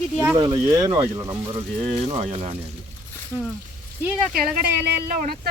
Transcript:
ಇಲ್ಲ ಇಲ್ಲ, ಏನೂ ಆಗಿಲ್ಲ. ನಮ್ಮದ್ರಲ್ಲಿ ಏನೂ ಆಗಿಲ್ಲ, ಹಾನಿ ಆಗಿಲ್ಲ. ಈಗ ಕೆಳಗಡೆ ಎಲೆ ಎಲ್ಲ ಒಣಗ್ತಾ.